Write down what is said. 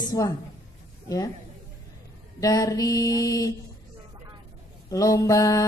Siswa ya dari lomba.